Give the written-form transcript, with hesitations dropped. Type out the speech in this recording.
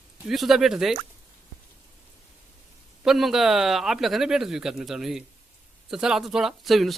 सुद्धा भेटत आहे, पण मग आपल्याकडे नाही भेटत विकत मित्रांनो ही. तर चला, आता थोडा चवीनुसार.